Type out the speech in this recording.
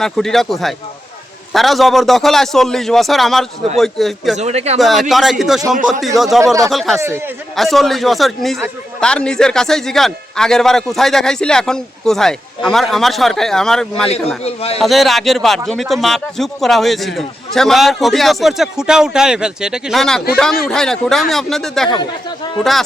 খুঁটিটা কোথায়? তারা জবরদখল আজ 40 বছর আমার করাকৃত সম্পত্তি জবরদখল খাচ্ছে। আর 40 বছর তার নিজের কাছেই জিগান, আগের বারে কোথায় দেখাইছিল, এখন কোথায়? আমার আমার সরকার, আমার মালিকানা। আচ্ছা, এর আগের বার জমি তো মাপ ঝুপ করা হয়েছিল, ওরা সে মাপের খুঁটি আছে। অভিযোগ করছে খুঁটা উঠায় ফেলছে, এটা কি সত্য? না না, খুঁটা আমি উঠাই না, খুঁটা আমি আপনাদের দেখাবো, খুঁটা।